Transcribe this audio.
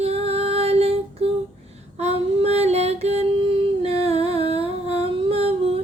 అమ్మలగన్నా అమ్మవు.